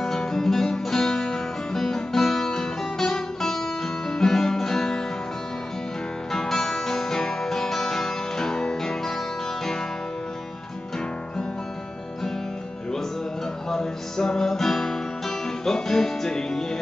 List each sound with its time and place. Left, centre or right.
0.0 s music: centre
6.3 s music: centre
13.7 s music: centre